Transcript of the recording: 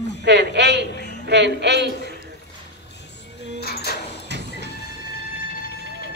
Pin 8, pin 8.